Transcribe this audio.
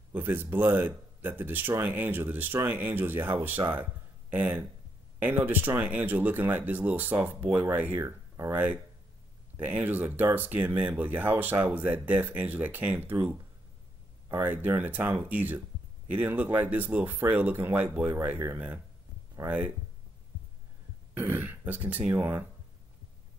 With his blood that the destroying angel is Yahawashi. And ain't no destroying angel looking like this little soft boy right here, all right? The angels are dark-skinned men, but Yahawashi was that death angel that came through, all right, during the time of Egypt. He didn't look like this little frail-looking white boy right here, man. All right? Let's continue on.